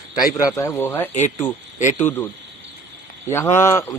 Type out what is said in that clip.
Type रहता है वो है A2 दूध। यहाँ।